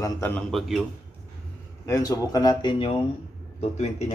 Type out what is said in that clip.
Lantan ng bagyo. Ngayon, subukan natin yung 220 niya.